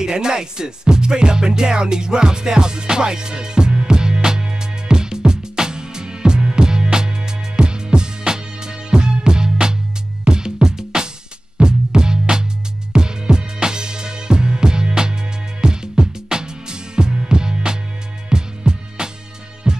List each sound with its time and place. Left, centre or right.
0.0 s music: centre